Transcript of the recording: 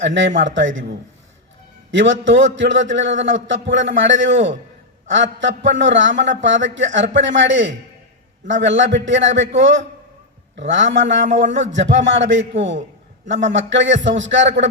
ಅನ್ಯಾಯ ಮಾಡ್ತಾ ಇದ್ದೀವಿ. ಇವತ್ತು ತಿಳಿದ ತಿಳಿಯಲಾರದ ನಾವು ತಪ್ಪುಗಳನ್ನು ಮಾಡಿದೆವು. ಆ ತಪ್ಪನ್ನು ರಾಮನ ಪಾದಕ್ಕೆ ಅರ್ಪಣೆ ಮಾಡಿ ನಾವೆಲ್ಲ ಬಿಟ್ಟು ಏನಾಗಬೇಕು? ರಾಮನಾಮವನ್ನು ಜಪ ಮಾಡಬೇಕು. ನಮ್ಮ ಮಕ್ಕಳಿಗೆ ಸಂಸ್ಕಾರ ಕೊಡಬೇಕು.